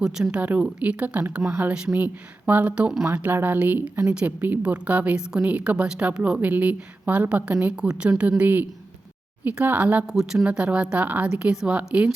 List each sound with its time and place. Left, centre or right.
0.0 s a woman's voice: centre
10.1 s speech: centre
10.4 s a woman's voice: centre
11.3 s a woman's voice: centre